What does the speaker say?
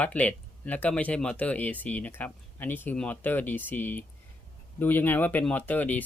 Brushless แล้วก็ไม่ใช่มอเตอร์ AC นะครับ อันนี้คือมอเตอร์ DC ดูยังไงว่าเป็นมอเตอร์ DC